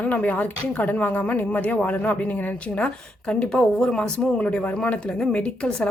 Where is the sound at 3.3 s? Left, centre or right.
Centre.